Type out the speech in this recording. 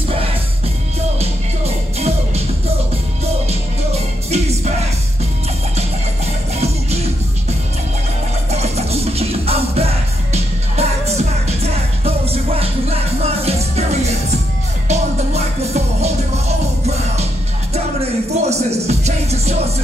Back. Go, go, go, go, go, go. He's back. I'm back. Back to smack attack those who whack who lack my experience. On the microphone, holding my own ground. Dominating forces, changing sources.